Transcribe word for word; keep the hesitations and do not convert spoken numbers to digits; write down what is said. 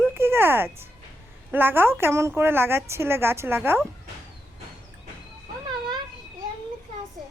কি গাছ লাগাও, কেমন করে লাগাচ্ছিলে গাছ লাগাও। ও মামা, এমনি।